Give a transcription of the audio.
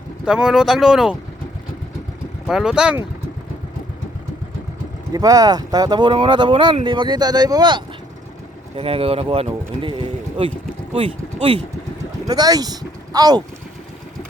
Tamo lutang doon, oh. Para lutang. Di pa, tabunan muna, tabunan. Di makita dahil baba. Kaya nga gagawa na ko ano, hindi eh. Uy, uy, uy. Ito guys. Aw.